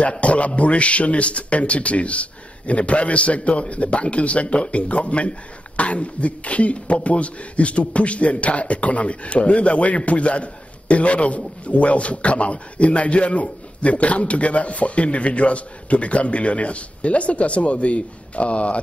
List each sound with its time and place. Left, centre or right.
0.0 s speech: left